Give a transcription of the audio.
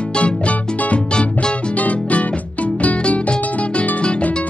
(no speech)